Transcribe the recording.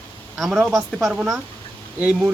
আমরাও বাঁচতে পারবো না, এই।